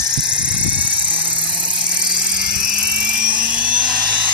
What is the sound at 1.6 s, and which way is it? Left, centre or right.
Helicopter, centre.